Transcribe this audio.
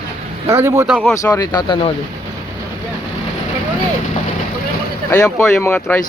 Nakalimutan ko, sorry Tata Noli. Ayan po yung mga tricycle.